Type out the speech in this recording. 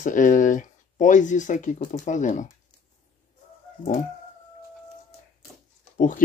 Pós isso aqui que eu tô fazendo, ó. Bom, porque